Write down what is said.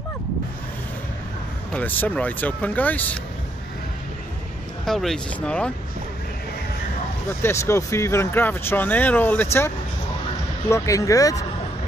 Well, there's some rides open, guys. Hellraiser's not on. We've got Disco Fever and Gravitron there, all lit up. Looking good.